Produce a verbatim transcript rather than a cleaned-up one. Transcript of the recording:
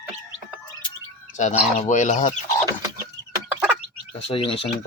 Sana ay mabuhay lahat. Kaso yung isang